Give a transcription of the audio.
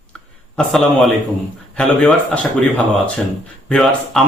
আসসালামু আলাইকুম। Hello viewers, আশা করি ভালো আছেন। ভিউয়ার্স,